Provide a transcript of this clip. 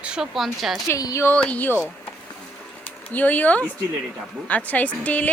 850। ইয়ো ইয়ো ইয়ো ইয়ো। স্টিলের এটা আপু। আচ্ছা, স্টিলের।